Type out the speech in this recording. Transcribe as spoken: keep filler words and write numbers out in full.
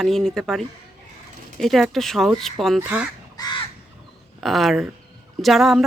বানিয়ে নিতে পারি। এটা একটা সহজ পন্থা। আর যারা আমরা।